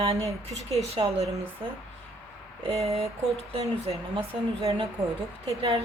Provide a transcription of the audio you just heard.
Yani küçük eşyalarımızı koltukların üzerine, masanın üzerine koyduk. Tekrar.